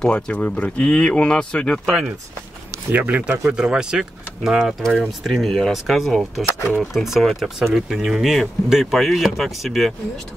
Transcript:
Платье выбрать. И у нас сегодня танец. Я, блин, такой дровосек. На твоем стриме я рассказывал то, что танцевать абсолютно не умею. Да и пою я так себе. Поешь?